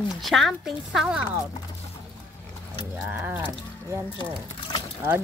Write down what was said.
Jumping salad. Ayan. Ayan po.